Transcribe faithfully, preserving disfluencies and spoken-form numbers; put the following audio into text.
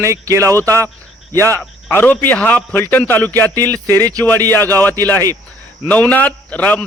केला होता. या आरोपी हा फलटण तालुक्यातील सेरेचीवाडी या गावातील आहे. नवनाथ राम.